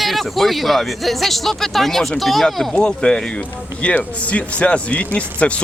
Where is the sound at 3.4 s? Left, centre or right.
Left.